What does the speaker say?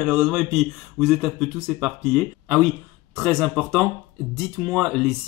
Malheureusement, et puis vous êtes un peu tous éparpillés. Ah oui, très important, dites-moi les